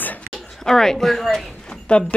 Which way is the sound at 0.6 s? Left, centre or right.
Centre.